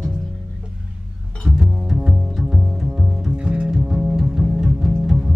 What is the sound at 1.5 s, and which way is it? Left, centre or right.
Double bass, centre.